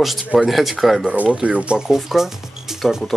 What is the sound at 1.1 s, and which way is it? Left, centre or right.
Speech, right.